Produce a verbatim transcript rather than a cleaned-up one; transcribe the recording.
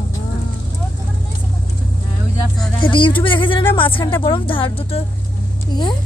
সেটা ইউটিউবে দেখেছিলে না, মাঝখানটা বরফ, ধার দুটো ইয়ে।